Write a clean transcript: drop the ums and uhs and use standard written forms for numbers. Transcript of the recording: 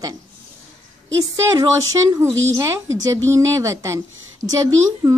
इससे रोशन हुई है जबीन वतन। जबीं।